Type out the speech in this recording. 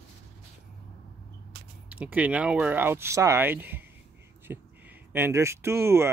Okay, now we're outside, and there's two